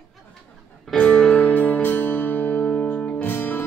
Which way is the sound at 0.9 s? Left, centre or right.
Centre.